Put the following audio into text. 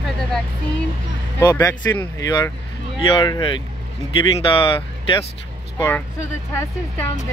For the vaccine. Oh, vaccine, you are giving the test for. So the test is down.